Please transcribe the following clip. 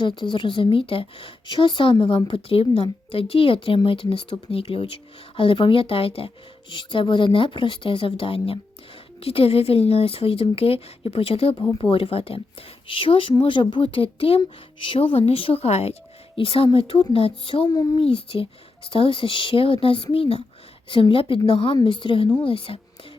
Зрозуміти, що саме вам потрібно, тоді й отримаєте наступний ключ. Але пам'ятайте, що це буде непросте завдання. Діти вивільнили свої думки і почали обговорювати, що ж може бути тим, що вони шукають. І саме тут, на цьому місці, сталася ще одна зміна. Земля під ногами здригнулася.